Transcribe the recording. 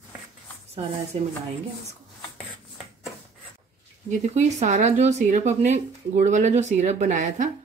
सारा ऐसे मिलाएंगे इसको। ये देखो, ये सारा जो सिरप अपने गुड़ वाला जो सिरप बनाया था।